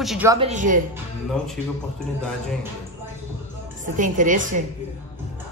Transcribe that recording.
Job, LG? Não tive oportunidade ainda. Você tem interesse?